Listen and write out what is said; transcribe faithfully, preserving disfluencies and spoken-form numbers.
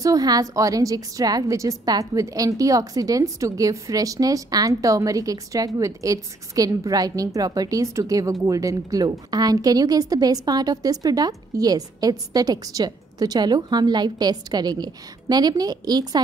Also has orange extract which is packed with antioxidants to give freshness and turmeric extract with its skin brightening properties to give a golden glow. And can you guess the best part of this product? Yes, it's the texture. तो चलो हम live test करेंगे। मैंने अपने एक side.